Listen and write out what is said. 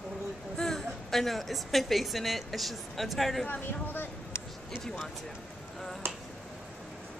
I know, it's my face in it. It's just, I'm tired of. You want me to hold it? If you want to.